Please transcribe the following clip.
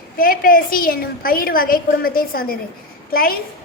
பேபேசி என்னும் பயிர் வகை குடும்பத்தை சார்ந்தது.